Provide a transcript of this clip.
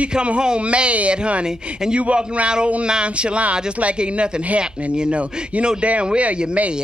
He come home mad, honey, and you walking around all nonchalant, just like ain't nothing happening, you know. You know damn well you're mad.